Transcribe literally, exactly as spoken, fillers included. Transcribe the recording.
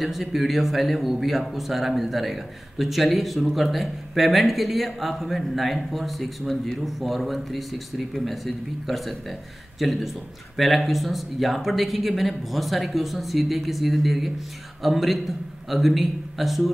से P D F file है वो भी आपको सारा मिलता रहेगा। तो चलिए शुरू करते हैं। पेमेंट के लिए आप हमें nine four six one zero four one three six three पे मैसेज भी कर सकते हैं। चलिए दोस्तों, पहला क्वेश्चन यहाँ पर देखेंगे। मैंने बहुत सारे क्वेश्चन सीधे के सीधे दे दिए। अमृत, अग्नि, असुर।